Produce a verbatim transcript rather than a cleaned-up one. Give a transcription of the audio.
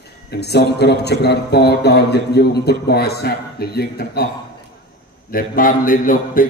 និងសូមគោរពចម្រើនពរដល់ញាតិញោមពុទ្ធបរិស័ទដែលយើងទាំងអស់ដែលបានលេលោកពី។